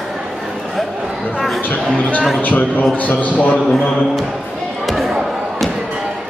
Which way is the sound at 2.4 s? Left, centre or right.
Left.